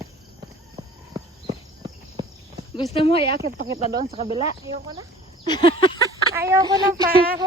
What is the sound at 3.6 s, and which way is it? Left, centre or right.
Speech, centre.